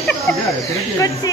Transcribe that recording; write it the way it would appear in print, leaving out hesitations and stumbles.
こっち。